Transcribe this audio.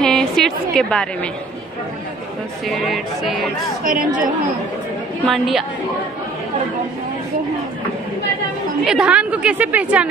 हैं सीड्स के बारे में। तो सीड्स मांडिया, ये धान को कैसे पहचाने?